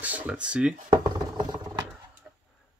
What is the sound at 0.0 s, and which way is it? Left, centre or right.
Speech, centre.